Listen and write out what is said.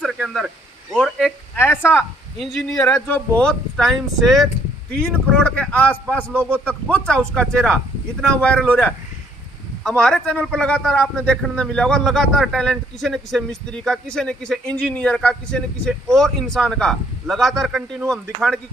के अंदर। और एक ऐसा इंजीनियर है जो बहुत टाइम से 3 करोड़ के आसपास लोगों तक पहुंचा, उसका चेहरा इतना वायरल हो रहा है। हमारे चैनल पर लगातार आपने देखने में मिला होगा, लगातार टैलेंट किसी न किसी मिस्त्री का, किसी न किसी इंजीनियर का, किसी न किसी और इंसान का लगातार कंटिन्यू हम दिखाने की।